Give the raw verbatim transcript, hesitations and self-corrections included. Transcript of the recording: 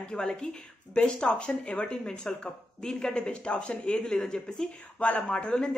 వాళ్ళకి best option Everteen menstrual cup. దీనికంటే best option ఏది లేదని చెప్పేసి వాళ్ళ మాటలో నేను.